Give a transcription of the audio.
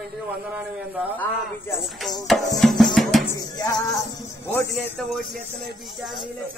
ఇంటికి వందనాన్ని ఏందా? ఓట్లు ఎత్తే ఓట్లు ఎత్తలే బిడ్డ, నీ లెక్క.